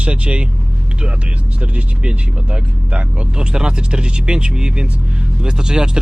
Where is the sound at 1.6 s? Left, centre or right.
Right.